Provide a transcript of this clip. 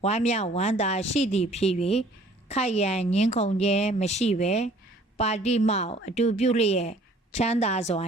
ဝမ်းမြောက်ဝမ်းသာရှိသည်ဖြစ်၍ခိုက်ရန်ငြင်းခုံခြင်းမရှိဘဲပါတိမောက်အတူပြုလျက်ချမ်းသာစွာ။